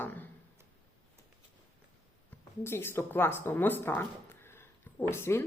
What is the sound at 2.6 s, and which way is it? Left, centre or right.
Speech, left.